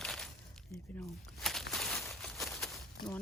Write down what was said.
นี่พี่น้อง หนอน